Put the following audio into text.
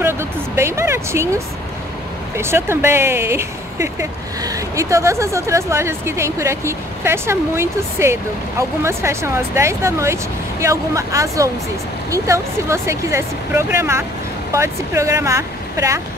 Produtos bem baratinhos. Fechou também! E todas as outras lojas que tem por aqui fecham muito cedo. Algumas fecham às 10 da noite e algumas às 11. Então, se você quiser se programar, pode se programar pra